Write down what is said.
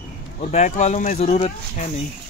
और बैक वालों में ज़रूरत है नहीं।